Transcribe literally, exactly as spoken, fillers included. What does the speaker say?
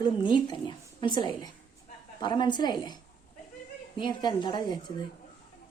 നീ തന്നെയാ. മനസ്സിലായില്ലേ? പറ, മനസ്സിലായില്ലേ? നീ ഒക്കെ എന്താടാ വിചാരിച്ചത്?